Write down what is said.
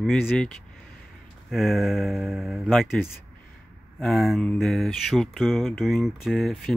Music like this, and should to doing the.